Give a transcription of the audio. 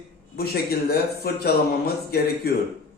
Bu şekilde fırçalamamız gerekiyor.